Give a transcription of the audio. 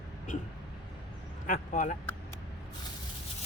อ่ะพอละ